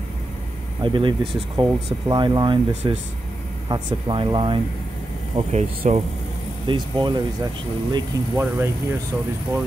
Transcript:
I believe this is cold supply line, this is hot supply line. Okay, so this boiler is actually leaking water right here, so this boiler